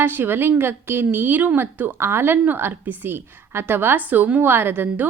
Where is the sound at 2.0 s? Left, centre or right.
Right.